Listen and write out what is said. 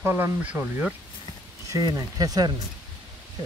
Ufalanmış oluyor. Şeyle, keserle.